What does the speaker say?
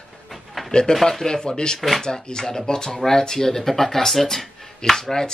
The paper tray for this printer is at the bottom right here. The paper cassette is right